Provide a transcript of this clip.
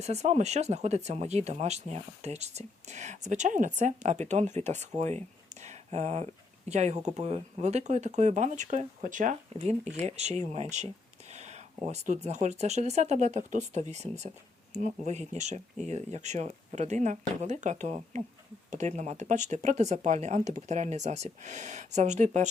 З вами, що знаходиться в моїй домашній аптечці. Звичайно, це апітон фітосхвої. Я його купую великою такою баночкою, хоча він є ще й в меншій. Ось тут знаходиться 60 таблеток, тут 180. Ну, вигідніше. І якщо родина велика, то, ну, потрібно мати. Бачите, протизапальний антибактеріальний засіб. Завжди перше.